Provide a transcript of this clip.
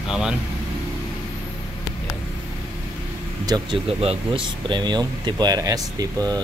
Aman ya. Jok juga bagus, premium, tipe RS, tipe